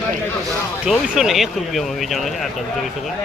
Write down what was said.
2401 રૂપિયામાં વેચાણો છે. આ તલ જોઈ શકો છો.